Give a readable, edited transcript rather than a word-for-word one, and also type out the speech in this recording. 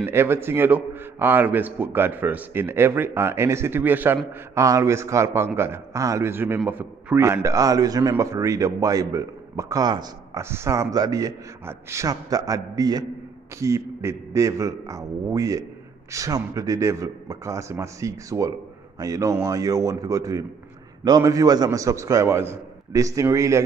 In everything you do, always put God first. In every and any situation, always call upon God. Always remember to pray and always remember to read the Bible. Because a Psalms a day, a chapter a day, keep the devil away. Trample the devil because he must seek soul. And you don't want your own to go to him. Now, my viewers and my subscribers, this thing really